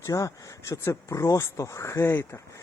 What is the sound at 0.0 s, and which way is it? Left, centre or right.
Speech, left.